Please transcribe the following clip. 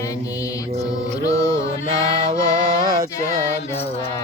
ગુરુના વચન.